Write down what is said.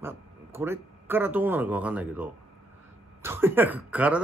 まあ、これからどうなるかわかんないけど、とにかく体